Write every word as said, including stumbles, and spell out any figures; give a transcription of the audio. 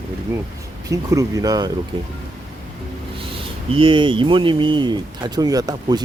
그리고 핑크루비나 이렇게 이게 이모님이 달총이가 딱 보시.